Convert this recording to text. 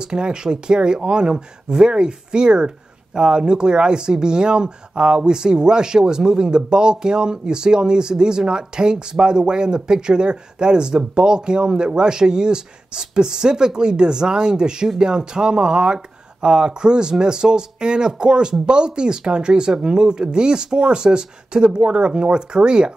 Can actually carry on them. Very feared nuclear ICBM. We see Russia was moving the Buk M. You see on these are not tanks, by the way, in the picture there. That is the Buk M that Russia used, specifically designed to shoot down Tomahawk cruise missiles. And of course, both these countries have moved these forces to the border of North Korea.